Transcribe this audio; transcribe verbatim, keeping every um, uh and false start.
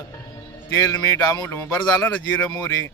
तेल, मीठ, अमुक ढमुक. बरं झालं ना, जिरं, मोहरी.